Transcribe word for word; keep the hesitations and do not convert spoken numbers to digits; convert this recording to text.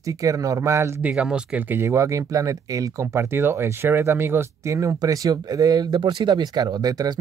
Sticker normal, digamos que el que llegó a Game Planet, el compartido, el Shared, amigos, tiene un precio de, de por sí David es caro, de tres.